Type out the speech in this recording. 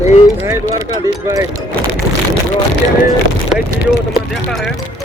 જય દ્વારકાધીશ ભાઈ. જો અત્યારે અહીંથી જો તમને દેખાય.